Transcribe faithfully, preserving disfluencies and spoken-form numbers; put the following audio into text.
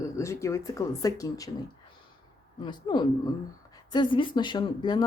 Життєвий цикл закінчений. Ось, ну, це, звісно, що для нас.